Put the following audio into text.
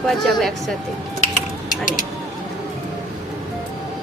যাবো একসাথে। মানে।